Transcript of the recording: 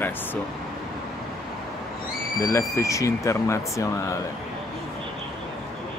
Dell'FC Internazionale.